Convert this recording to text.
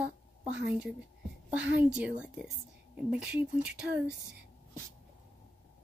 Behind you like this. And make sure you point your toes.